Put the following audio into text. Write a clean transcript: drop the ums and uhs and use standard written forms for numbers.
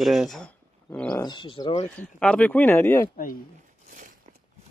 الشجرة ولكن عربي كوين هذه ياك؟ اي.